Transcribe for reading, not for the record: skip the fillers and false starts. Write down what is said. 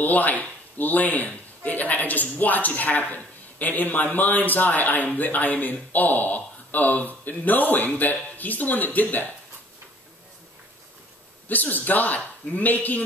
Light, land. And I just watch it happen. And in my mind's eye, I am in awe of knowing that He's the one that did that. This was God making